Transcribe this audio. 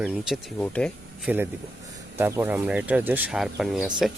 নিচে থেকে উঠে ফেলে দিব। তারপর আমরা এটা যে সার পানি আছে।